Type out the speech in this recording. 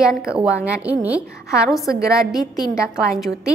Keuangan ini harus segera ditindaklanjuti.